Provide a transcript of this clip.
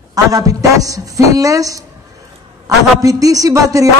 Αγαπητές φίλες, αγαπητοί συμπατριώτες.